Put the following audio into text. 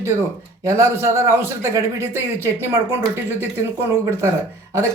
ಇದು ಎಲ್ಲರೂ ಸಾಧಾರಣ ಅವಸರದ ಗಡಿಬಿಡಿತ ಇದು ಚಟ್ನಿ ಮಾಡ್ಕೊಂಡು ರೊಟ್ಟಿ ಜೊತೆ ತಿನ್ಕೊಂಡು ಹೋಗ್ಬಿಡ್ತಾರೆ. ಅದಕ್ಕೆ.